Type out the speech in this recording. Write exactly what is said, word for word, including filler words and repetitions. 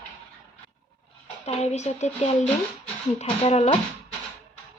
তাৰে পিছতে তেল দিম, মিঠাতেল অলপ।